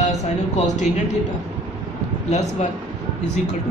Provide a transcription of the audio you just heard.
Sine और cos tangent theta plus 1 is equal to।